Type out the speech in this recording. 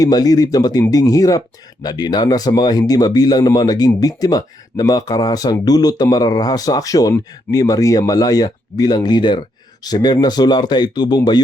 Malirip na matinding hirap na dinana sa mga hindi mabilang na mga naging biktima ng mga karahasang dulot ng mararahas sa aksyon ni Maria Malaya bilang lider. Si Myrna Solarte ay tubong bayo.